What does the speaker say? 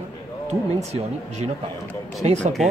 Tu menzioni Gino Paoli. Sì, Pensa un po'